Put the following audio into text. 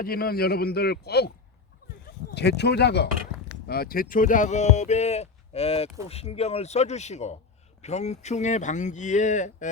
는 여러분들 꼭 제초 작업에 꼭 신경을 써주시고 병충해 방지에.